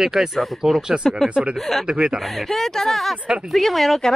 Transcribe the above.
回数、あと登録者数がね、それでポンって増えたらね。増えたら、次もやろうかな。